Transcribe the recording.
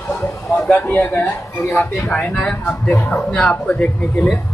मग्गा दिया गया है और यहाँ पे एक आईना है आप अपने आप को देखने के लिए।